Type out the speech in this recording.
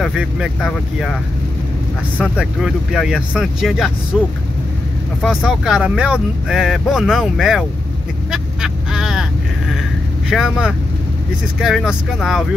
Ver como é que tava aqui a Santa Cruz do Piauí, a Santinha de Açúcar. Eu falo só o cara, mel, é bom não, mel. Chama e se inscreve no nosso canal, viu?